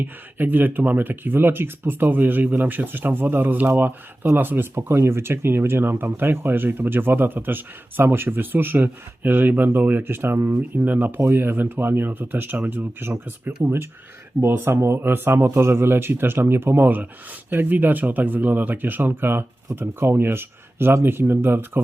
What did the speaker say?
Jak widać, tu mamy taki wylocik spustowy, jeżeli by nam się coś tam woda rozlała, to ona sobie spokojnie wycieknie, nie będzie nam tam tęchła. Jeżeli to będzie woda, to też samo się wysuszy. Jeżeli będą jakieś tam inne napoje ewentualnie, no to też trzeba będzie tą kieszonkę sobie umyć, bo samo to, że wyleci, też nam nie pomoże. Jak widać, o tak wygląda ta kieszonka, tu ten kołnierz, żadnych innych dodatkowych.